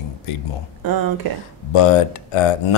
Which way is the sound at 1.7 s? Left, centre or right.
Left.